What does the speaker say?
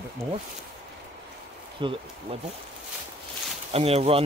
Bit more so that it's level. I'm going to run.